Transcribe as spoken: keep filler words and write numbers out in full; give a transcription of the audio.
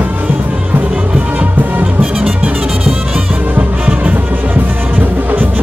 (no speech)